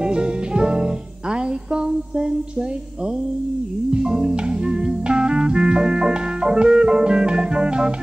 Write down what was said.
I concentrate on you.